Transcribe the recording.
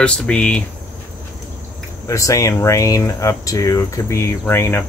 Supposed to be, they're saying rain up to, it could be rain up